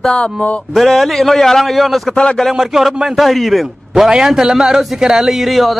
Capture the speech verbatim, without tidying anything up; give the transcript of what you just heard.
Daamo. Daleeli ino yaalan iyoona iska tala galeen markii horeba ma intaa hiriibeen. War ayaanta lama aroosi karaa la yidhi oo.